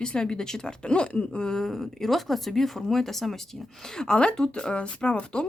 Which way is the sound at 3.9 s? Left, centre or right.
Centre.